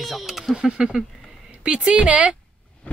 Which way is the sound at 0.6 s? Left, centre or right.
Centre.